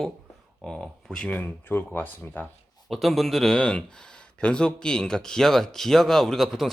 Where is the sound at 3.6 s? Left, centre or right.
Left; by 6.7 s centre.